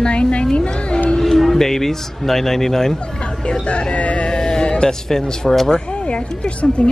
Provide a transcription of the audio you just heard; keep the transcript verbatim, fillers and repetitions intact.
nine ninety-nine. Babies, nine ninety-nine. Look how cute that is. Best fins forever. Hey, I think there's something